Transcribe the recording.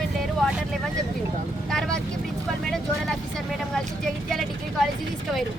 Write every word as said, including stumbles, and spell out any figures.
లేరు, వాటర్ లేవని చెప్పిండ్రు. తర్వాతకి principal madam, zonal officer madam కలిసి జగిత్యాల డిగ్రీ కాలేజీ తీసుకుపోయారు.